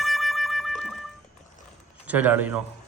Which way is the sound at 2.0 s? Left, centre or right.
Centre.